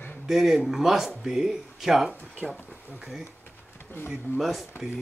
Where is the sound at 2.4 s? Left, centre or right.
Centre.